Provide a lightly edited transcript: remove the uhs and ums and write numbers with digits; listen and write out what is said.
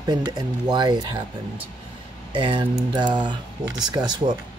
Happened and why it happened. And we'll discuss what